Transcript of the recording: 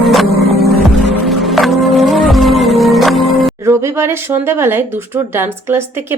রবিবারের সন্ধ্যাবেলায় দুষ্টুর dance class থেকে।